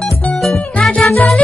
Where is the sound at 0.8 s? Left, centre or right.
Left.